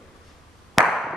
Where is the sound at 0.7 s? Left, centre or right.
Centre.